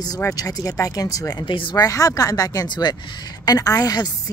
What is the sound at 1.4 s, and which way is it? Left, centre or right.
Speech, left.